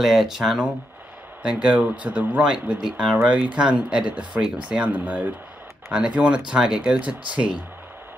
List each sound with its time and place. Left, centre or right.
0.0 s speech: centre